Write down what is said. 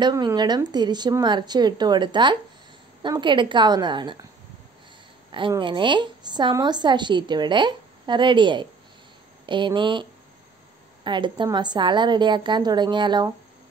ഇങ്ങോട്ടും തിരിച്ചും മറിച്ചും ഇട്ട് കൊടുത്താൽ നമുക്ക് എടുക്കാവുന്നതാണ്. അങ്ങനെ സമോസ ഷീറ്റ് ഇവിടെ റെഡിയായി. ഇനി അടുത്ത മസാല റെഡിയാക്കാൻ തുടങ്ങിയാലോ?